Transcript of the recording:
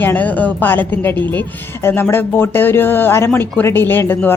പാലത്തിന്റെ അടിയിൽ. നമ്മുടെ ബോട്ട് ഒരു അരമണിക്കൂർ ഡിലേ ഉണ്ടെന്ന്.